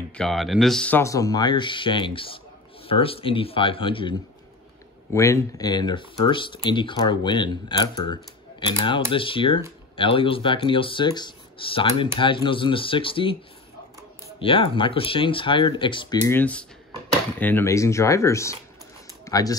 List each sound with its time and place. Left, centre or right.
0.1 s speech: centre
5.1 s speech: centre
14.4 s speech: centre
19.2 s a sound: centre